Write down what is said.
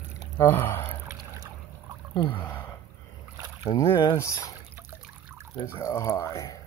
And this is how high.